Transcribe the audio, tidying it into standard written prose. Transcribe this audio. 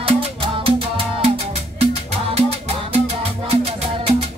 Vamos, vamos, vamos, vamos, vamos, vamos a cazarla.